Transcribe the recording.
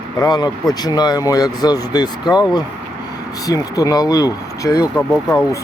Ранок починаємо, як завжди, з кави. Всім, хто налив чайок або каву.